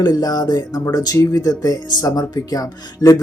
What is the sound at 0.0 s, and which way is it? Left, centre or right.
Speech, left.